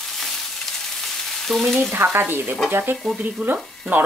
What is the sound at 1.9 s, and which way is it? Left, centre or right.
Speech, right.